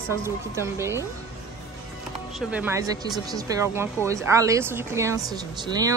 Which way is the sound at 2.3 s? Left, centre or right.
Centre.